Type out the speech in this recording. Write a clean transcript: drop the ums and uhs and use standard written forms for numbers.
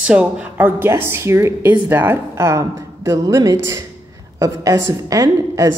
So our guess here is that the limit of S of n as